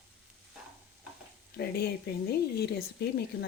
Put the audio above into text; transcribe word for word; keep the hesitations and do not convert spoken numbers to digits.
Ready అయిపోయింది. ఈ recipe మీకు.